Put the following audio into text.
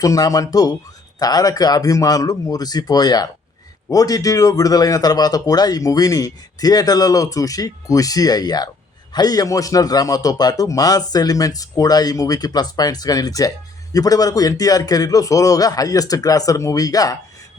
చూస్తున్నామంటూ తారక్ అభిమానులు మురిసిపోయారు. ఓటీటీలో విడుదలైన తర్వాత కూడా ఈ మూవీని థియేటర్లలో చూసి ఖుషి అయ్యారు. హై ఎమోషనల్ డ్రామాతో పాటు మాస్ ఎలిమెంట్స్ కూడా ఈ మూవీకి ప్లస్ పాయింట్స్గా నిలిచాయి. ఇప్పటి వరకు ఎన్టీఆర్ కెరీర్లో సోలోగా హైయెస్ట్ గ్రాసర్ మూవీగా.